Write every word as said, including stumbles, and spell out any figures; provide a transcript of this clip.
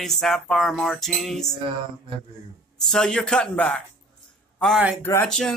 Sapphire martinis. Yeah, maybe. So you're cutting back. All right, Gretchen.